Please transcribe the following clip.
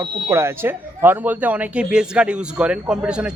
Output করা আছে। Horn বলতে অনেকেই base guard use করেন কম্পিটিশনে।